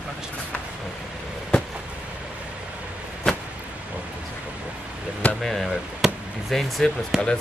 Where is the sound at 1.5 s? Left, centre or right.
Left.